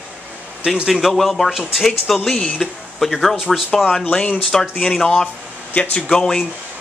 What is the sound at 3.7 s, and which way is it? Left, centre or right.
A man's voice, centre.